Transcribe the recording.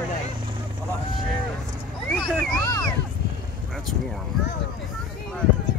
That's warm.